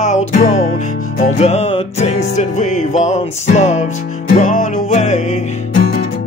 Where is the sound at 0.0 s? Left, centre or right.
Left.